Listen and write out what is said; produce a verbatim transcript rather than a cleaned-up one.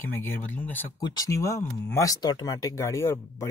कि मैं गियर बदलूंगा, ऐसा कुछ नहीं हुआ। मस्त ऑटोमेटिक गाड़ी और बड़ी।